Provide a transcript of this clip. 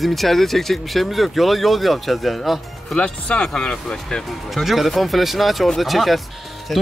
Bizim içeride çekecek bir şeyimiz yok. Yola yol yapacağız yani. Ah. Flash tutsana, kamera flash, telefon flash. Çocuğum. Telefon flash'ını aç, orada çekersin.